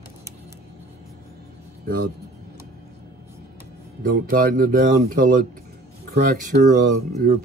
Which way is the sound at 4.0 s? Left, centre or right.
Right.